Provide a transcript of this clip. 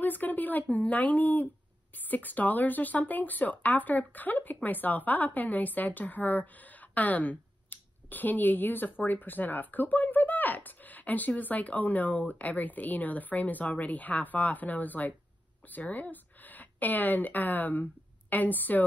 Was going to be like $96 or something. So after I kind of picked myself up and I said to her, can you use a 40% off coupon for that? And she was like, oh no, everything, you know, the frame is already half off. And I was like, serious? And so